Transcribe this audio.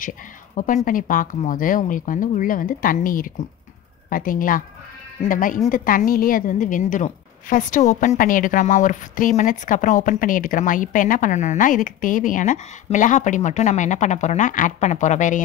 Open பண்ணி பார்க்கும்போது உங்களுக்கு வந்து உள்ளே வந்து தண்ணி இருக்கும் பார்த்தீங்களா? இந்த மாதிரி இந்த தண்ணியிலே அது வந்து வெந்துடும். ஃபஸ்ட்டு ஓப்பன் பண்ணி எடுக்கிறோமா, ஒரு 3 மினிட்ஸ்க்கு அப்புறம் ஓப்பன் பண்ணி எடுக்கிறோமா. இப்போ என்ன பண்ணணும்னா இதுக்கு தேவையான மிளகாப்பொடி மட்டும் நம்ம என்ன பண்ண போகிறோம்னா ஆட் பண்ண போகிறோம். வேறு.